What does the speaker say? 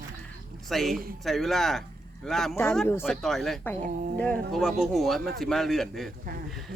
ใส่เวลาล่า อาจารย์อยู่ อ่อยต่อยเลย แปดเด้อ เพราะว่าบ่ฮู้ว่ามันสิมาเลื่อนเด้อ ค่ะ